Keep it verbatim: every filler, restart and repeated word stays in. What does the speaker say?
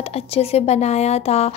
अच्छे से बनाया था।